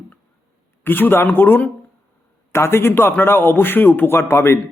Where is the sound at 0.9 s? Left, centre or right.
Left.